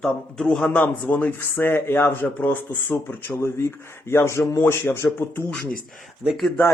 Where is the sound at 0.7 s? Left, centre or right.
Left.